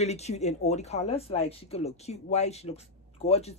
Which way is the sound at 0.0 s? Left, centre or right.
Centre.